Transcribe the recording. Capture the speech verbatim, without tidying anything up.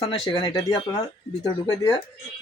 সেখানে এটা দিয়ে আপনারা ভিতরে ঢুকে দিয়ে।